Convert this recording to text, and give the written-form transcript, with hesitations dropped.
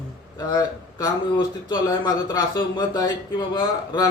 काम व्यवस्थित चालू आहे. माझं तर असं मत आहे की बाबा.